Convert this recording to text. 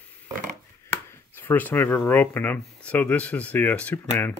It's the first time I've ever opened them. So this is the Superman.